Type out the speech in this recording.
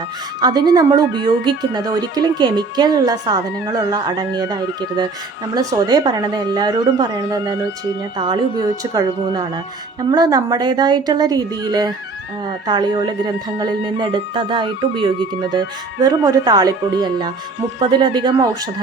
അതിന് നമ്മൾ ഉപയോഗിക്കുന്നത് ഒരിക്കലും കെമിക്കലുള്ള സാധനങ്ങളുള്ള അടങ്ങിയതായിരിക്കരുത്. നമ്മൾ സ്വതേ പറയണത്, എല്ലാവരോടും പറയണത് എന്താണെന്ന് വെച്ച് കഴിഞ്ഞാൽ താളി ഉപയോഗിച്ച് കഴുകുമെന്നാണ്. നമ്മൾ നമ്മുടേതായിട്ടുള്ള രീതിയിൽ താളിയോല ഗ്രന്ഥങ്ങളിൽ നിന്നെടുത്തതായിട്ട് ഉപയോഗിക്കുന്നത് വെറും ഒരു താളിപ്പൊടിയല്ല, 30-ലധികം ഔഷധ.